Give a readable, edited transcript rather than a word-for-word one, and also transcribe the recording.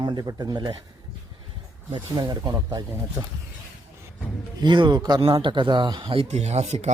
ಚಾಮುಂಡಿ ಬೆಟ್ಟದ ಮೇಲೆ ಮೆಟ್ಲ ಮೇಲೆ ನಡ್ಕೊಂಡು ಹೋಗ್ತಾ ಇದ್ದೀನಿ ಇವತ್ತು. ಇದು ಕರ್ನಾಟಕದ ಐತಿಹಾಸಿಕ.